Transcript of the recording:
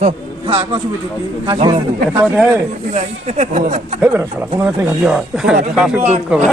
হ্যাঁ, অসুবিধা কি? খাসি। খাসির দুধ খাবে।